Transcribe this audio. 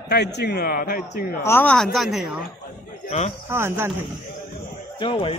太近了，太近了。好，他们喊暂停啊。啊？他们喊暂停。就围。